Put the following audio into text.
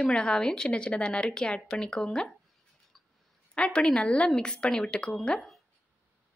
மிளகாவையும் சின்ன சின்னதாக நறுக்கி ஆட் பண்ணிக்கோங்க. ஆட் பண்ணி நல்லா மிக்ஸ் பண்ணி விட்டுக்கோங்க.